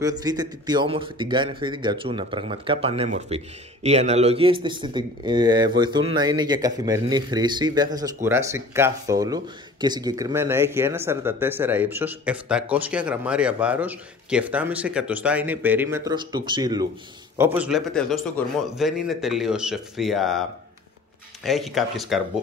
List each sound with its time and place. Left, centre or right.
0.0 s speech: centre
21.5 s speech: centre